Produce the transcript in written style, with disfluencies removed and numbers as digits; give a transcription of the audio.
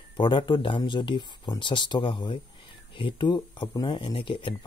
প্ৰডাক্টটোৰ দাম যদি 50 টকা হয়, সেইটো আপোনাৰ এনেকৈ।